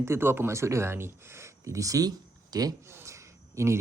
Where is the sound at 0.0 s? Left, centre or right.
Right.